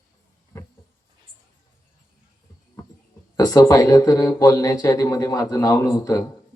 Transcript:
तसं पाहिलं तर बोलण्याच्या यादीमध्ये माझं नाव नव्हतं.